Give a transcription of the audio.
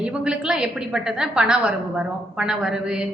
இவங்களுக்கெல்லாம் எப்படிப்பட்டதான் பண வரவு வரும். பண வரவு.